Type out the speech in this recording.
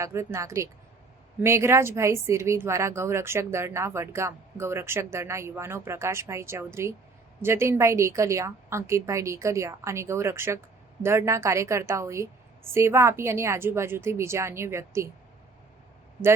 જાગૃત નાગરિક મેઘરાજભાઈ સિરવી દ્વારા ગૌરક્ષક દળના વડગામ ગૌરક્ષક દળના યુવાનો પ્રકાશભાઈ ચૌધરી, જતીનભાઈ ડેકલિયા, અંકિતભાઈ ડેકલિયા અને ગૌરક્ષક દળના કાર્યકર્તાઓએ સેવા આપી અને આજુબાજુથી બીજા અન્ય વ્યક્તિ.